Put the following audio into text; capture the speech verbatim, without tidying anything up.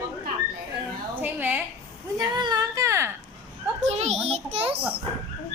กลับแล้ว ใช่ไหมมันน่ารักอ่ะ ก็พูด Can I eat this?